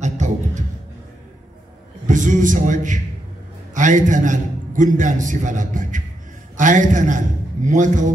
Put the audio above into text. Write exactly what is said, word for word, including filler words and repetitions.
አታውቁት። ብዙ ሰዎች አይተናል፣ ጉንዳን ሲፈላባቸው አይተናል፣ ሞተው።